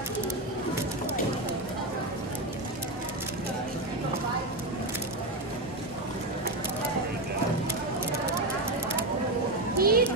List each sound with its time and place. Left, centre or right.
9.8 s children playing: right